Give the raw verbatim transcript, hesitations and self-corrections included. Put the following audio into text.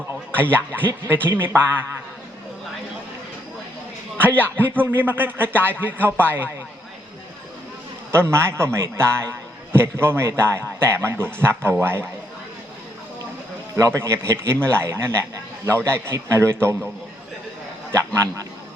ขยะพิษไปทิ้งในป่า ขยะพิษพวกนี้มันก็กระจายพิษเข้าไป ต้นไม้ก็ไม่ตายเห็ดก็ไม่ตาย แต่มันดูดซับเอาไว้ เราไปเก็บเห็ดกินเมื่อไหร่นั่นแหละเราได้พิษมาโดยตรง จากมัน